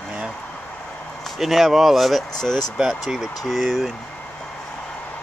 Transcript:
Yeah. Didn't have all of it, so this is about 2 by 2, and